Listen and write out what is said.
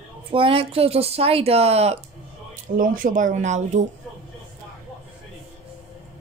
For an extra side, long shot by Ronaldo.